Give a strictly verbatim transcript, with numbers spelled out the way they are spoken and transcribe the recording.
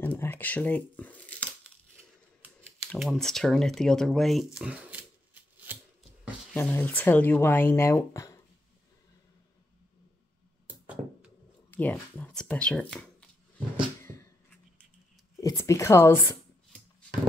And actually, I want to turn it the other way. And I'll tell you why now. Yeah, that's better. It's because